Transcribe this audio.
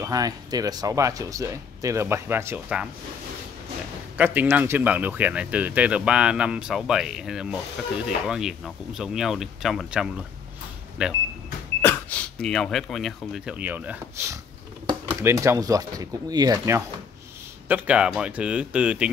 2, TR6 3,5 triệu, TR7 3,8 triệu. Đấy. Các tính năng trên bảng điều khiển này từ TR3, 5, 6, 7 hay là 1 các thứ thì các bác nhìn nó cũng giống nhau đi, 100% luôn. Đều như nhau hết các bác nhé, không giới thiệu nhiều nữa. Bên trong ruột thì cũng y hệt nhau. Tất cả mọi thứ từ tính.